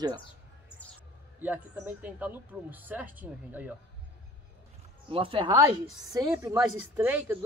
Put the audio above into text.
E aqui também tem que estar no prumo, certinho, gente. Aí, ó. Uma ferragem sempre mais estreita.